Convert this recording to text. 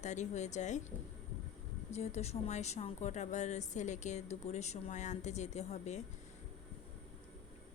তাড়াতাড়ি হয়ে যায়। যেহেতু সময় সংকট, আবার ছেলেকে দুপুরের সময় আনতে যেতে হবে।